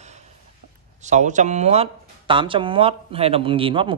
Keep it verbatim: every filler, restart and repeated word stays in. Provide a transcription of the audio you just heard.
sáu trăm oát, tám trăm oát hay là một nghìn oát một.